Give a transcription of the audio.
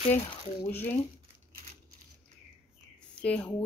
Ferrugem.